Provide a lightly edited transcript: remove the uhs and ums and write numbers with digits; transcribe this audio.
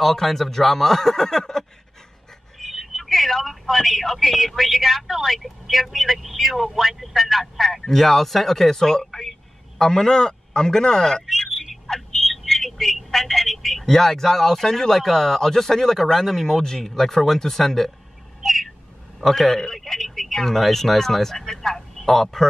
All kinds of drama. Okay, that was funny. Okay, but you're gonna have to like give me the cue of when to send that text. Yeah, I'll send. Okay, so I'm gonna Anything. Send anything. Yeah, exactly. I'll send you like a. I'll just send you like a random emoji, like for when to send it. Okay. Like anything, yeah. Nice, nice, nice. Oh, perfect.